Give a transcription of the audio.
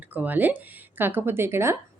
పెట్టుకోవాలి. కాకపోతే ఇక్కడ